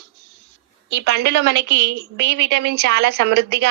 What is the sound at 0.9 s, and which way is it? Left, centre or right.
A woman's voice, right.